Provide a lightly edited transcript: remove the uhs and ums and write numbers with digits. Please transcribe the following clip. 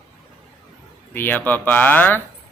தியா பாப்பா.